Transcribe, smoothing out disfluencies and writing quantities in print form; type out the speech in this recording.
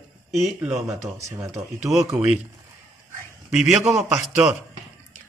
Y lo mató, se mató, y tuvo que huir. Vivió como pastor.